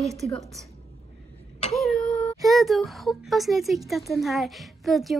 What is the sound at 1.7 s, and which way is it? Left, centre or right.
Speech, centre.